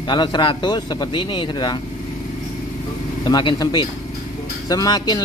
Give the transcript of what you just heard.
Kalau 100 seperti ini, saudara. Semakin sempit. Semakin